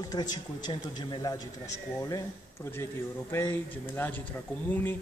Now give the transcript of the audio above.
Oltre 500 gemellaggi tra scuole, progetti europei, gemellaggi tra comuni.